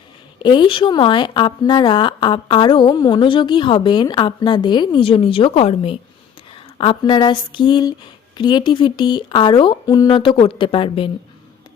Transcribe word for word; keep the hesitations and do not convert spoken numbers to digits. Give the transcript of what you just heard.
এই সময় আপনারা আরও মনোযোগী হবেন আপনাদের নিজ নিজ কর্মে। আপনারা স্কিল, ক্রিয়েটিভিটি আরও উন্নত করতে পারবেন।